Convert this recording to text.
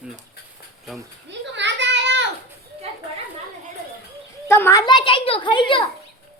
તો માદા ચાઈ ગયો, ખાઈ ગયો.